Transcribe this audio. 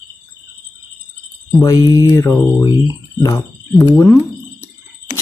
314។